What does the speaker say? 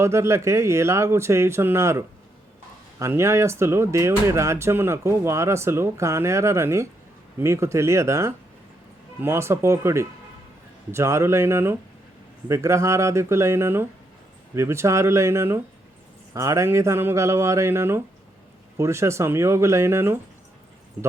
సహోదరులకే ఈలాగు చేయుచున్నారు. అన్యాయస్తులు దేవుని రాజ్యమునకు వారసులు కానేరరని మీకు తెలియదా? మోసపోకుడి. జారులైనను, విగ్రహారాధికులైనను, వ్యభిచారులైనను, ఆడంగితనము గలవారైనను, పురుష సంయోగులైనను.